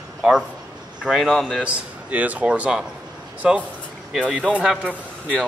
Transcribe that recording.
Our grain on this is horizontal. So, you don't have to,